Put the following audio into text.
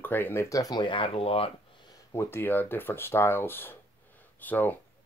Crate, and they've definitely added a lot with the different styles. So.